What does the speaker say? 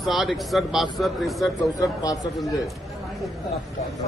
60, 61, 62, 63, 64, 65 म्हणजे.